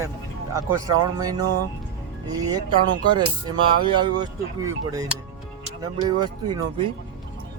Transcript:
આખો શ્રાવણ મહિનો એ એકટાણું કરે, એમાં આવી આવી વસ્તુ પીવી પડે એને, નબળી વસ્તુ ન પી.